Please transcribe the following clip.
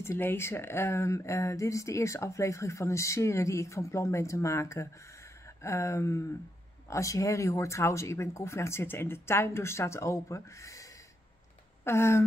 Te lezen. Dit is de eerste aflevering van een serie die ik van plan ben te maken. Als je herrie hoort trouwens, ik ben koffie aan het zetten en de tuindeur staat open.